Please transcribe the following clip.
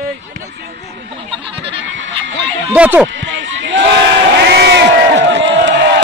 Do chu.